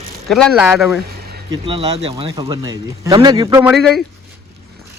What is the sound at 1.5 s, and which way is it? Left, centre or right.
Speech, centre.